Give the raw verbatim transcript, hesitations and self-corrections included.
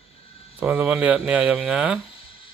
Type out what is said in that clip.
Teman-teman lihat nih ayamnya.